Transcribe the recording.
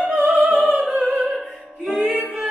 Qui.